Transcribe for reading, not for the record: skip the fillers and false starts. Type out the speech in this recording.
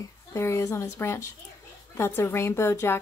There he is on his branch. That's a rainbow jack.